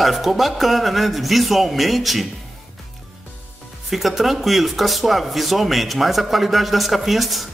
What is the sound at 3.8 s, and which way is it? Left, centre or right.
Speech, centre.